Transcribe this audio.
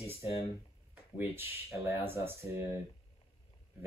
System which allows us to